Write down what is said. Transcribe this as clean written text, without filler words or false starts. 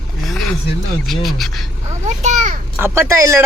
Cell வச்சு. அப்பத்தா இல்லடா.